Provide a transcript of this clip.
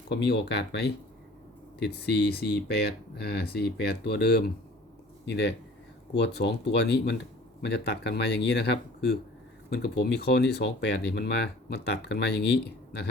ก็มีโอกาสไหม ติด 4 4 8 4 8 ตัวเดิม นี่แหละกลัว2ตัวนี้มันจะตัดกันมาอย่างนี้นะครับ คือเหมือนกับผมมีข้อนี้28นี่มันมาตัดกันมาอย่างนี้นะ